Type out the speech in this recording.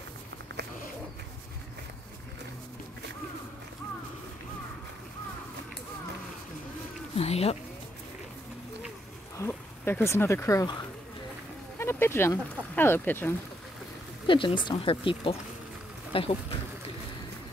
Yep. Oh, there goes another crow. And a pigeon. Hello, pigeon. Pigeons don't hurt people, I hope.